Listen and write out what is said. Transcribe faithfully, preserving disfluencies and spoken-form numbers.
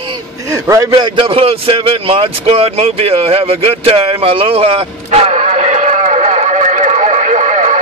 Right back, double oh seven, Mod Squad Mobile. Have a good time. Aloha.